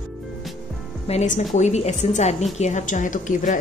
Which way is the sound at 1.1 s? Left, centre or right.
Left.